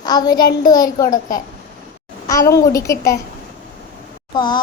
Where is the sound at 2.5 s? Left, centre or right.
Centre.